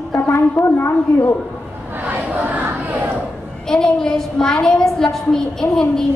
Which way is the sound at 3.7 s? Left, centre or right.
Centre.